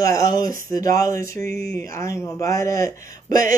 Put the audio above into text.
Like, oh, it's the Dollar Tree. I ain't gonna buy that. But